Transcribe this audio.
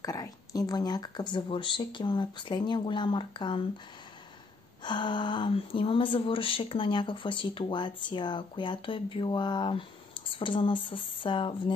Край. Идва някакъв завършек. Имаме последния голям аркан. Имаме завършек на някаква ситуация, която е била свързана с